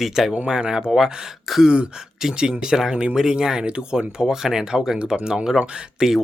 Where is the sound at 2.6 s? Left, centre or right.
Right.